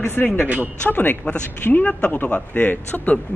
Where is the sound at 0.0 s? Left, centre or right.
Left.